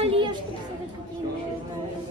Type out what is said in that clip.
Олежки.